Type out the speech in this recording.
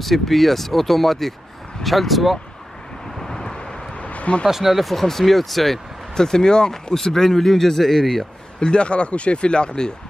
PS automatique، شحال تسوى؟ 18590، 370 مليون جزائرية. الداخل راكم شايفين العقلية.